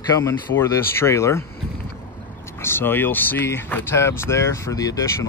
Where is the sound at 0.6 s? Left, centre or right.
Centre.